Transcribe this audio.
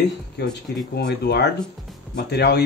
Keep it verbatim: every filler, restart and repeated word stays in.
Que eu adquiri com o Eduardo. Material aí.